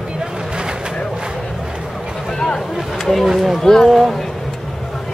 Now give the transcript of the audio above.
Tenurnya.